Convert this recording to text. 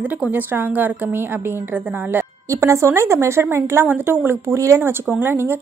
வந்துட்டு கொஞ்சம் ஸ்ட்ராங்காக இருக்குமே அப்படின்றதுனால. இப்போ நான் சொன்ன இந்த மெஷர்மெண்ட்லாம் வந்துட்டு உங்களுக்கு புரியலன்னு வச்சுக்கோங்களேன், நீங்கள்